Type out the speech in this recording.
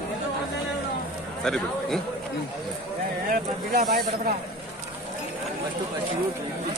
ಸರಿ ಬಿಡಿ.